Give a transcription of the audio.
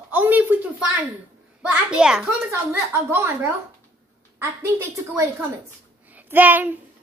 Only if we can find you. But I think the comments are gone, bro. I think they took away the comments. Then.